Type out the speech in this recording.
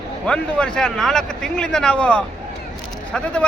1 ವರ್ಷ 4 ತಿಂಗಳಿಂದ ನಾವು ಸತತವಾಗಿ.